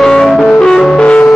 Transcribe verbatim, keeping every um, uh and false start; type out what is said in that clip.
(no speech)